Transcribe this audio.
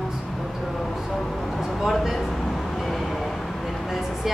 Otros soportes de las redes sociales.